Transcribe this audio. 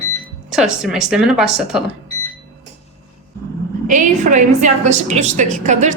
Çalıştırma işlemini başlatalım. Airfryer'ımız yaklaşık 3 dakikadır.